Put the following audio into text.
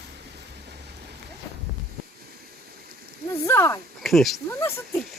Назар, Конечно. ну на що ти?